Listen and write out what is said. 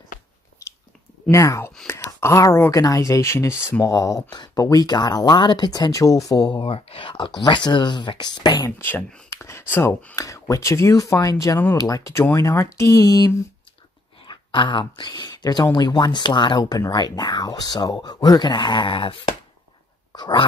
Now, our organization is small, but we got a lot of potential for aggressive expansion. So, which of you fine gentlemen would like to join our team? There's only one slot open right now, so we're gonna have.